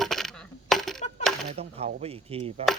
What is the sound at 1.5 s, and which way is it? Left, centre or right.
Speech, right.